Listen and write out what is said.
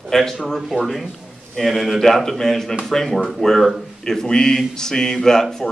Extra reporting and an adaptive management framework where if we see that, for